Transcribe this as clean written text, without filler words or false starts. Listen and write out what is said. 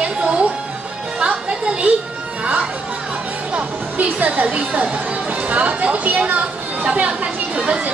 组，好，在这里，好，绿色的，绿色的，好，在这边呢，小朋友看清楚，这是。